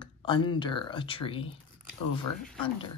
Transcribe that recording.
Under a tree, over, under.